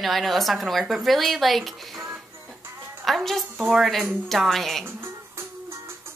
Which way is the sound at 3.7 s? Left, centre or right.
Centre.